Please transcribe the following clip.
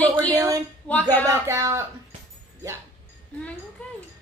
What we're doing. Go Walk out. Back out. Yeah. I'm like, okay.